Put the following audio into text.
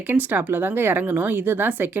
Second ஸ்டாப்பில் தாங்க இறங்கணும். இதுதான் செகண்ட்.